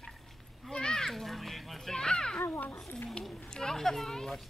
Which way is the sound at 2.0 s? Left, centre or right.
Centre.